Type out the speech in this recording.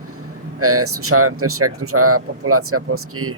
Słyszałem też, jak duża populacja Polski.